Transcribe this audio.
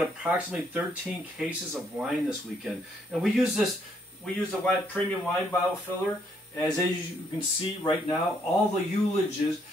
Approximately 13 cases of wine this weekend. And we use the premium wine bottle filler. As you can see right now, all the ullages